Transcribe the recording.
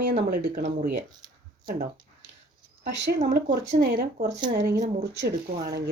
നമ്മൾ എടുക്കണം മുറിയാൻ, കണ്ടോ. പക്ഷേ നമ്മൾ കുറച്ച് നേരം ഇങ്ങനെ മുറിച്ചെടുക്കുവാണെങ്കിൽ.